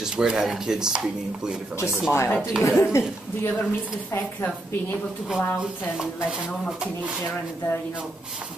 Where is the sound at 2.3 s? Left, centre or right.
Centre.